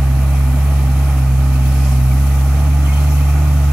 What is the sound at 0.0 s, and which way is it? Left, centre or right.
Vehicle, centre.